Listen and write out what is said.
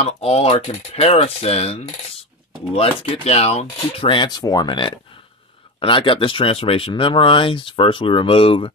On all our comparisons, let's get down to transforming it. And I got this transformation memorized. First, we remove